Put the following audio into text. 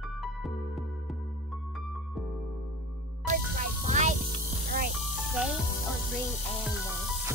Ride bikes. Alright, today we're bringing animals.